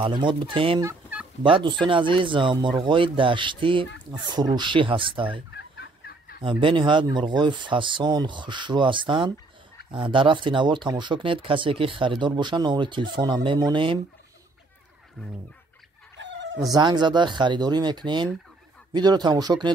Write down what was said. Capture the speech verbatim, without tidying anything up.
Маълумот битем. Баъд, дӯстони азиз, мурғои даштӣ фурӯшӣ ҳастай. Бениҳоят мурғои фасон, хушрӯ ҳастанд. Дар рафти навор тамошо кунед. Касе ки харидор бошанд, номери телефонам мемонем, занг зада харидорӣ мекунен. Видеоро тамошо кунед.